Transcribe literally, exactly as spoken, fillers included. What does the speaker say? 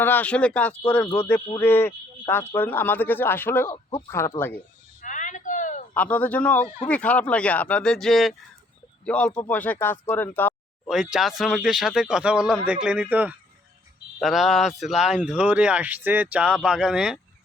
আপনারা আসলে কাজ করেন, রোদে পুড়ে কাজ করেন, আমাদের কাছে আসলে খুব খারাপ লাগে, আপনাদের জন্য খুবই খারাপ লাগে। আপনাদের যে যে অল্প পয়সায় কাজ করেন। তা ওই চা শ্রমিকদের সাথে কথা বললাম, দেখলেনই তো তারা লাইন ধরে আসছে চা বাগানে।